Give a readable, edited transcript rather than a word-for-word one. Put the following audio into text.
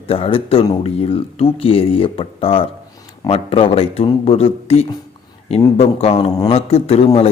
அடுத்த நொடியில் தூக்கி எறியப்பட்டார். மற்றவரை துன்புறுத்தி இன்பம் காணும் உனக்கு திருமலை.